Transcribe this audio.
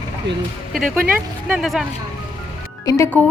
ഇത് കുഞ്ഞാൻ, ഇതെന്താ സാധനം? இந்த.